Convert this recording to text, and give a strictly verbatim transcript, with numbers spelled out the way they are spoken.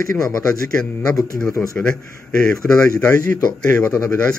的にはまた事件なブッキングだと思うんですけどね、えー、福田大二大事と、えー、渡辺大輔。